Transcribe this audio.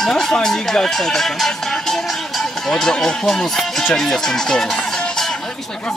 No, it's fine. You guys play back on. O jugamos cucharillas con todos.